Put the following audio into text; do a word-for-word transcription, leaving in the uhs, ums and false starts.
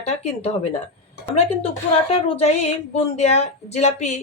কিনতে হবে না। আমরা কিন্তু পুরাটা রোজাই বুন্দিয়া জিলাপি।